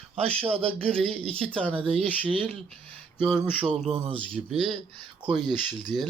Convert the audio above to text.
Aşağıda gri, iki tane de yeşil, görmüş olduğunuz gibi koyu yeşil diyelim.